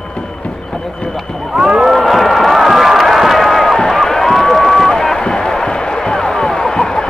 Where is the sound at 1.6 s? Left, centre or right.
Centre.